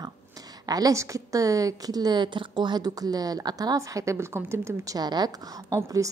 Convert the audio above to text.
علاش كي ترقوا هذوك الأطراف حيطيب لكم تمتم تشارك. En plus.